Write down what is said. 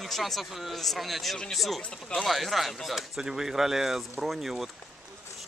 Шансов сравнять счет. Все, давай, играем, ребят. Сегодня вы играли с Бронью. Вот.